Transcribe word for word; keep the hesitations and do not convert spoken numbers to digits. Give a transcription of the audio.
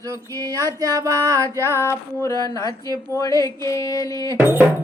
चुकियाच्या भाज्या पुरणाची पोळी केली.